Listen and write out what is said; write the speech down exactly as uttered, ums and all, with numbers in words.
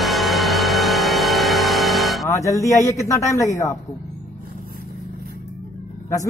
हाँ जल्दी आइए, कितना टाइम लगेगा आपको? दस।